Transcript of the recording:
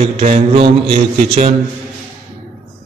एक drawing room, एक kitchen.